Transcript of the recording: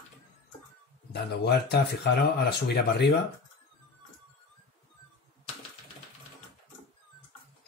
Dando vueltas, fijaros, ahora subirá para arriba.